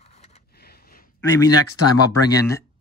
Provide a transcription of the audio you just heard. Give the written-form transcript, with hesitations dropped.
Maybe next time I'll bring in